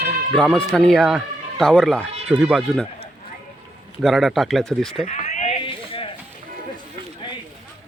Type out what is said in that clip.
ग्रामस्थांनी या टावरला चोही बाजूनं गराडा टाकल्याचं दिसतंय.